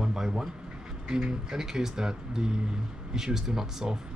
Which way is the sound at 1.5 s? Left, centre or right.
Centre.